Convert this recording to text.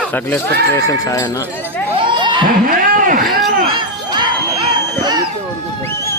Sakaleshwar creation Sayanna.